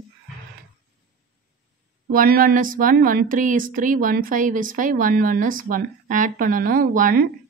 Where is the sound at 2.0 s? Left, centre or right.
Right.